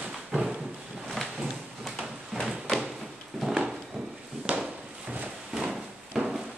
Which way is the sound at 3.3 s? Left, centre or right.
Centre.